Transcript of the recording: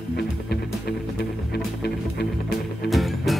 (no speech)